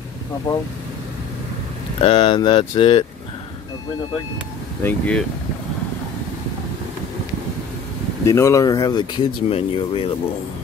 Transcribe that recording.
No problem. And that's it. Thank you. Thank you. They no longer have the kids menu available.